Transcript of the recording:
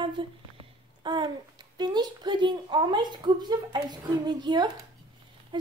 I've finished putting all my scoops of ice cream in here.